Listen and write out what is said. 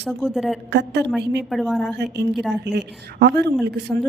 சகோதரர், கர்த்தர் மகிமைப்படுவாராக என்கிறார்களே, அவர் உங்களுக்கு.